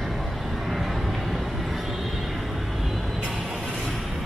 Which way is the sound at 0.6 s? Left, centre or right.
Centre.